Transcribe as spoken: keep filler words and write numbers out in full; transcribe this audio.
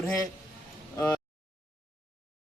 है।